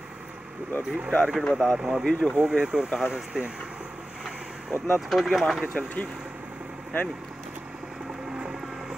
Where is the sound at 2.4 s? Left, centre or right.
Left.